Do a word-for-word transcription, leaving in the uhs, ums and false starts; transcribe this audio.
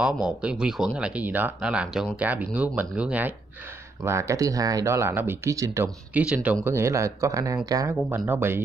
Có một cái vi khuẩn hay là cái gì đó nó làm cho con cá bị ngứa mình ngứa ngáy. Và cái thứ hai đó là nó bị ký sinh trùng. Ký sinh trùng có nghĩa là có khả năng cá của mình nó bị.